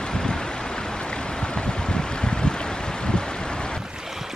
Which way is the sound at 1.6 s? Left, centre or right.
Left.